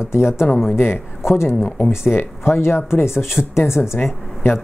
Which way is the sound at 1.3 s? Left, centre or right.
Left.